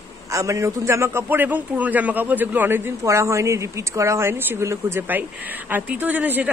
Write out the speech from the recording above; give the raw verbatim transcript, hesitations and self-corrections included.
মানে নতুন জামা কাপড় এবং পুরোনো জামা কাপড় যেগুলো অনেকদিন পরা হয়নি, রিপিট করা হয়নি, সেগুলো খুঁজে পাই। আর তৃতীয় জিনিস যেটা।